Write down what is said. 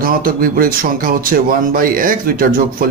ধনাত্মক বিপরীত সংখ্যা হচ্ছে 1/x, দুইটার যোগফল।